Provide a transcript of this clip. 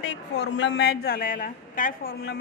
एक formula match झाला याला. काय फॉर्म्युला?